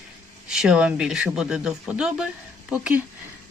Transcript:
Що вам більше буде до вподоби, поки.